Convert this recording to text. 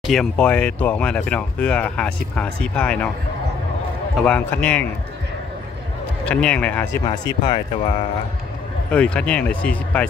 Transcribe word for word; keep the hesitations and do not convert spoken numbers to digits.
เกียมปล่อยตัวออกมาแล้วพี่น้องเพื่อหาสิบหาสี่พายเนาะ ระหว่างคันแย่ง คันแย่งในหาสิบหาสี่พายแต่ว่า เอ้ยคันแย่งในสี่สิบปลาย。